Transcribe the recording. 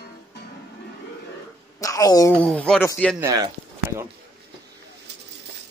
Oh, right off the end there. Hang on.